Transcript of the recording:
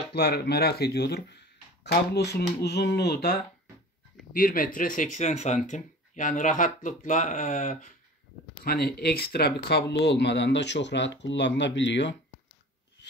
Merak ediyordur. Kablosunun uzunluğu da 1 metre 80 santim. Yani rahatlıkla hani ekstra bir kablo olmadan da çok rahat kullanılabiliyor.